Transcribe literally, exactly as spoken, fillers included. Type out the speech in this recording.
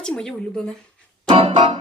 Моє улюблене.